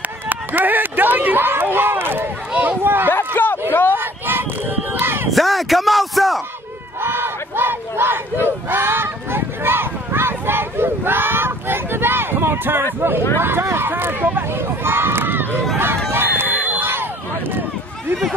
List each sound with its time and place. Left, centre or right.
0.3 s speech: right
3.1 s speech: left
3.9 s a sound: right
5.3 s speech: centre
7.0 s battle cry: right
13.4 s speech: right
16.1 s a sound: right